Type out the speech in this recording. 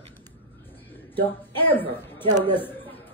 Don't ever tell us.